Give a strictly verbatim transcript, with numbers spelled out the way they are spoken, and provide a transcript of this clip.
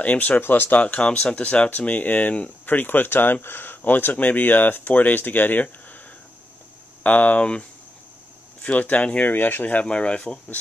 Aim Surplus dot com sent this out to me in pretty quick time. Only took maybe uh, four days to get here. Um, if you look down here, we actually have my rifle. This